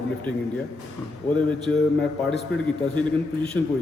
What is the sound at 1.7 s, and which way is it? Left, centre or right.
Speech, left.